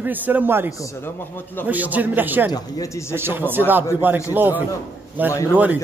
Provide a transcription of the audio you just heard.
السلام عليكم. السلام ورحمة الله. Mamec teǧǧid, mliḥ cani? تحياتي. Ac yeḥfeḍ Sidi Ṛebbi, بارك الله فيك. الله يرحم الوالدين.